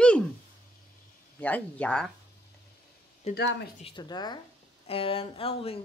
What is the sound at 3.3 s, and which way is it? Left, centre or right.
Speech, left.